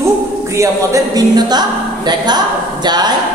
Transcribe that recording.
ক্রিয়াপদের ভিন্নতা দেখা যায়।